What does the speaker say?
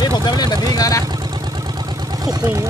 นี่ผมจะไม่เล่นแบบนี้อีกแล้วนะ โอ้โห